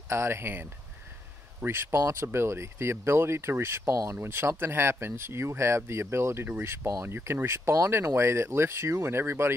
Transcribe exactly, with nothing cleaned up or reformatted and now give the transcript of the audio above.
out of hand. Responsibility, the ability to respond. When something happens, you have the ability to respond. You can respond in a way that lifts you and everybody